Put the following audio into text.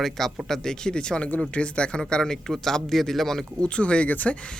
এই কাপড়টা দেখিয়ে দিচ্ছি। অনেকগুলো ড্রেস দেখানোর কারণে একটু চাপ দিয়ে দিলাম, অনেক উঁচু হয়ে গেছে।